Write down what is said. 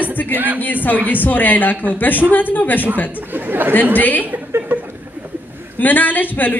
ግን እኚህ ሰውዬ ሶሪያ የላከው በሹመት ነው በሹፈት እንዴ? ምን አለች በሉ።